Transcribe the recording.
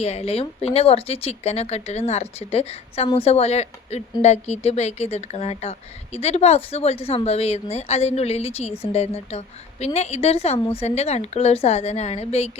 ഇലയും പിന്നെ കുറച്ച് ചിക്കനൊക്കെ ഇട്ടിട്ട് നിറച്ചിട്ട് സമൂസ പോലെ ഉണ്ടാക്കിയിട്ട് ബേക്ക് ചെയ്തെടുക്കണം കേട്ടോ. ഇതൊരു പഫ്സ് പോലത്തെ സംഭവമായിരുന്നു. അതിന്റെ ഉള്ളിൽ ചീസ് ഉണ്ടായിരുന്നു കേട്ടോ. പിന്നെ ഇതൊരു സമൂസേന്റെ കണക്കുള്ളൊരു സാധനമാണ്. ബേക്ക്.